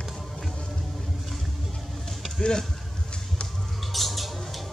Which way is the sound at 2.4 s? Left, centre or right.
Left.